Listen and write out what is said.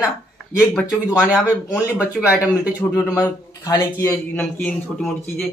ना। ये एक बच्चों की दुकान है, यहाँ पे ओनली बच्चों के आइटम मिलते हैं, छोटे छोटे मतलब खाने की नमकीन छोटी मोटी चीजें।